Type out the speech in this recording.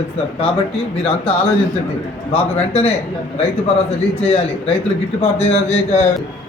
కాబట్టి మీరు అంతా ఆలోచించండి. మాకు వెంటనే రైతు భరోసా రిలీజ్ చేయాలి. రైతులు గిట్టుబాటు.